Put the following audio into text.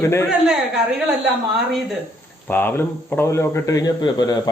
പിന്നെ ഇപ്പോഴല്ലേ കറികളെല്ലാം മാറിയത്. പാവലും പടവലും ഒക്കെ ഇട്ട് കഴിഞ്ഞാൽ പിന്നെ.